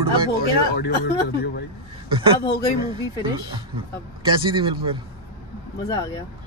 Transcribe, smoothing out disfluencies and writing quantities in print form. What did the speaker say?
अब हो गया। ऑडियो म्यूट कर दियो भाई। अब हो गई मूवी फिनिश। अब कैसी थी फिल्म फिर? मजा आ गया।